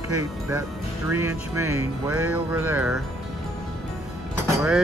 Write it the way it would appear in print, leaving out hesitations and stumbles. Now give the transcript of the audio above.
That 3-inch main way over there, way